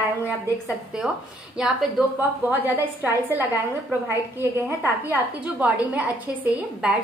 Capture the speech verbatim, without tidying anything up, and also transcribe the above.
हुए हैं, आप देख सकते हो। यहाँ पे दो पफ बहुत ज़्यादा स्टाइल से लगाए हुए प्रोवाइड किए गए हैं ताकि आपकी जो बॉडी में अच्छे से ये बैठ।